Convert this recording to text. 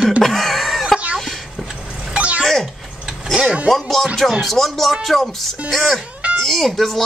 Yeah, one block jumps, one block jumps. Yeah, there's a lot.